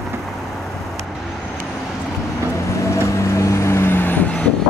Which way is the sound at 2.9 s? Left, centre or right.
Left.